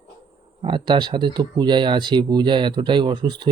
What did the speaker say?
আর তার সাথে তো পূজায় আছে, পূজা এতটাই অসুস্থ।